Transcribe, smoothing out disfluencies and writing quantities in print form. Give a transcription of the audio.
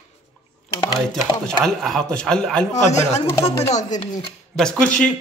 هاي انت احطش على المقبلات. على المقبلات ذبني. بس كل شيء.